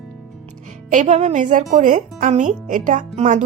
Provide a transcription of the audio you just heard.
এইভাবে মেজার করে আমি এটা মাদুর।